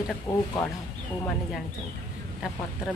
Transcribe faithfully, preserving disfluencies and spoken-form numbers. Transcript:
ଏଇଟା କେଉଁ କଢ଼, କେଉଁମାନେ ଜାଣିଛନ୍ତି? ତା ପତ୍ର।